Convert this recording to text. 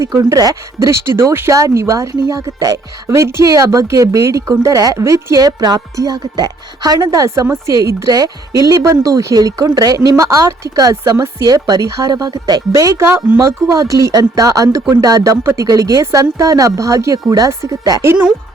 ಕೊಂಡ್ರೆ ದೃಷ್ಟಿದೋಷ ನಿವಾರಣೆಯಾಗುತ್ತೆ. ವಿದ್ಯೆಯ ಬಗ್ಗೆ ಬೇಡಿಕೊಂಡರೆ ವಿದ್ಯೆ ಪ್ರಾಪ್ತಿಯಾಗುತ್ತೆ. ಹಣದ ಸಮಸ್ಯೆ ಇದ್ರೆ ಇಲ್ಲಿ ಬಂದು ಹೇಳಿಕೊಂಡ್ರೆ ನಿಮ್ಮ ಆರ್ಥಿಕ ಸಮಸ್ಯೆ ಪರಿಹಾರವಾಗುತ್ತೆ. ಬೇಗ ಮಗುವಾಗ್ಲಿ ಅಂತ ಅಂದುಕೊಂಡ ದಂಪತಿಗಳಿಗೆ ಸಂತಾನ ಭಾಗ್ಯ ಕೂಡ ಸಿಗುತ್ತೆ. ಇನ್ನು.